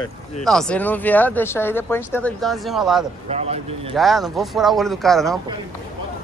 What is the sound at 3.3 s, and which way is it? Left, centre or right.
Speech, right.